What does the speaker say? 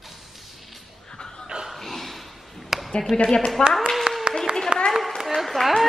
Can we give you a big clap? Can you take a bow? Well done.